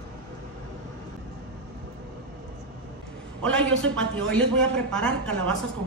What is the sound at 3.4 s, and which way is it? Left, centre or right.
Speech, centre.